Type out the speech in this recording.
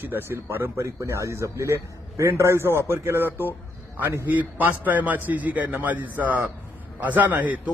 असेल, पारंपरिकपणे आजही जपलेले आहे. पेन ड्राईव्हचा वापर केला जातो आणि ही 5 टायमाची जी काही नमाजीचा अजान आहे तो.